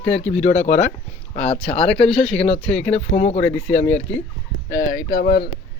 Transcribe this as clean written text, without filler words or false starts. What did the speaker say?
আর কি ভিডিওটা করা। আচ্ছা, আরেকটা বিষয় সেখানে হচ্ছে এখানে ফোমও করে দিছি আমি আর কি। এটা আমার।